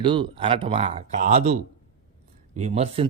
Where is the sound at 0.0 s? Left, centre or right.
Centre.